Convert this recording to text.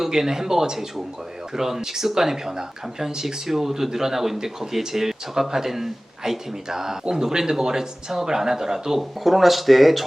결국에는 햄버거 제일 좋은 거예요. 그런 식습관의 변화, 간편식 수요도 늘어나고 있는데 거기에 제일 적합화된 아이템이다. 꼭 노브랜드 버거를 창업을 안 하더라도 코로나 시대에.